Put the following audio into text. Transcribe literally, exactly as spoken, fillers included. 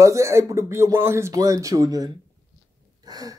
Wasn't able to be around his grandchildren.